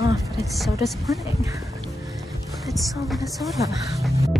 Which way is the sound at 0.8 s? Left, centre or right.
Centre.